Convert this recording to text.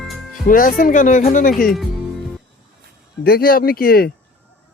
শুয়ে আছেন কেন এখানে নাকি? দেখি আপনি কে?